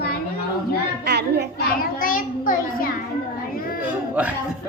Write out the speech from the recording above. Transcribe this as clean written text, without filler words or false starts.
આરું. પૈસા.